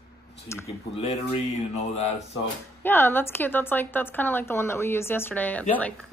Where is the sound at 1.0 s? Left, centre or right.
Left.